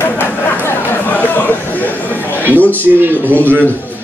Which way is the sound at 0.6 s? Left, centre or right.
Left.